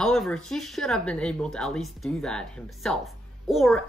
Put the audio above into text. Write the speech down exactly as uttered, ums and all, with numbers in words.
However, he should have been able to at least do that himself, or